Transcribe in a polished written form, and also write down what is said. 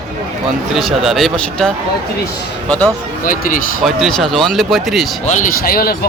29,000। এই পাশেরটা? 35। কত? 35। 35,000, অনলি 35। অনলি সাইওয়ালের।